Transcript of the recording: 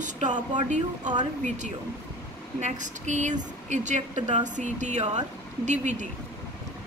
Stop audio or video. Next key is eject the CD or DVD.